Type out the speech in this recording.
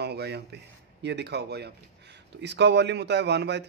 होगा यहाँ पे, ये दिखा होगा यहाँ पे। तो इसका वॉल्यूम होता है 1/3।